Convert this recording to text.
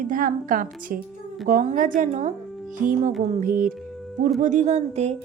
ধাম কাঁপছে, গঙ্গা যেন হিমগম্ভীর। পূর্ব দিগন্তে।